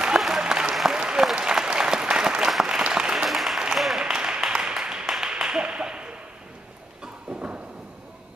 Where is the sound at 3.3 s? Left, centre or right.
Centre; by 7.8 s right.